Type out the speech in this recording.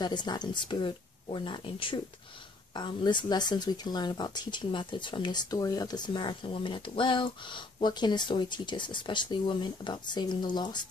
That is not in spirit or not in truth. List lessons we can learn about teaching methods from this story of the Samaritan woman at the well. What can this story teach us, especially women, about saving the lost?